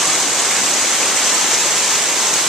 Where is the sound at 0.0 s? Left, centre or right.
Centre.